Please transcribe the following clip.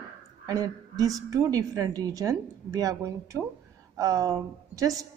And in these two different region we are going to just